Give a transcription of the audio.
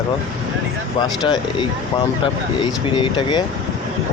দেখো বাসটা, এই পাম্পটা এইচপির এইটাকে।